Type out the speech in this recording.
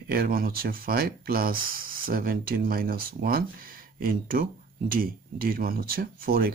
এর মান হচ্ছে 5 plus 17 minus 1 into d, ডির মান হচ্ছে 4।